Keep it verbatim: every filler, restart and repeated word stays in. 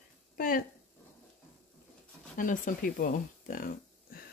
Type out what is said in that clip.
But I know some people don't.